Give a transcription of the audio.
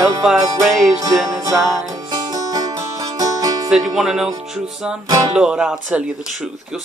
Hellfire's raged in his eyes. Said, you wanna know the truth, son? Lord, I'll tell you the truth. You'll